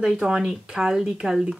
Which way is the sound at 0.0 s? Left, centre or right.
Centre.